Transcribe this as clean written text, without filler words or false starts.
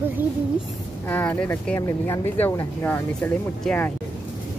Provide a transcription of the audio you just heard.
À, đây là kem để mình ăn với dâu này. Rồi mình sẽ lấy một chai.